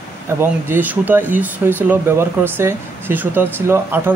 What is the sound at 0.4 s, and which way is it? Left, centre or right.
Speech, centre.